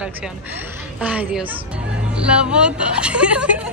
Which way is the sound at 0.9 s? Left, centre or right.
Centre.